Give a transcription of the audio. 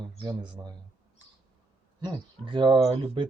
Я не знаю. Ну, для любителів.